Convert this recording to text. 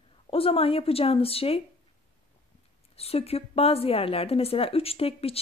O zaman yapacağınız şey söküp bazı yerlerde mesela 3 tek bir